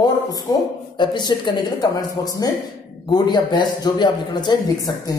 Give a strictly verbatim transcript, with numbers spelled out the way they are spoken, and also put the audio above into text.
और उसको अप्रिशिएट करने के लिए कमेंट्स बॉक्स में गुड या बेस्ट जो भी आप लिखना चाहे लिख सकते हैं।